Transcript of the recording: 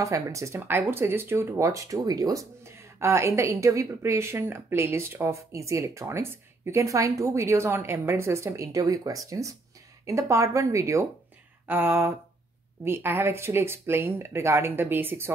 Of embedded system, I would suggest you to watch two videos. In the interview preparation playlist of Easy Electronics, you can find two videos on embedded system interview questions. In the part 1 video, I have actually explained regarding the basics.